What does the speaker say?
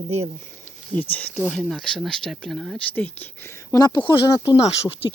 Діло. І того інакше нащеплена, бачите, які. Вона похожа на ту нашу, тільки.